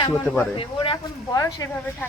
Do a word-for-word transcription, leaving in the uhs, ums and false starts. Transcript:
হতে পারে। ওর এখন বয়স এভাবে।